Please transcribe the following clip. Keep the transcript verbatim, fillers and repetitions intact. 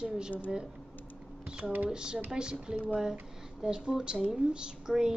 Series of it. So it's uh, basically where there's four teams, green.